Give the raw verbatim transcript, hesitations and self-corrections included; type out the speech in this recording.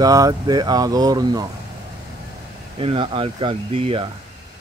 De adorno en la alcaldía.